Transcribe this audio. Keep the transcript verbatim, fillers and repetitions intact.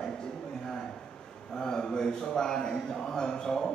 chín mươi hai. À, vì số ba này nhỏ hơn số.